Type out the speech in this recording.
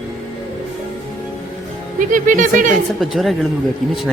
ಬಿಡಿ ಬಿಡಿ ಬಿಡಿ. ಸ್ವಲ್ಪ ಜೋರಾಗಿ ಎಳೆದು ಹೋಗ್ಬೇಕು, ಇನ್ನೂ ಚೆನ್ನಾಗಿ.